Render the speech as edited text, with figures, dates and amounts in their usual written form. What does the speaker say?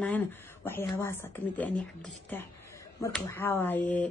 Waxyaabahaasa kamid ah ani Cabdifataax. Marka waxaa waaye.